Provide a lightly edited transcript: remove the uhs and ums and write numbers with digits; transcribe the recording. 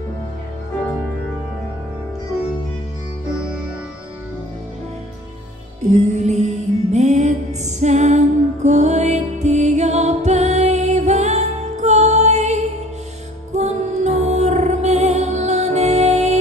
Yli metsän koitti ja päivän koi, kun nurmella.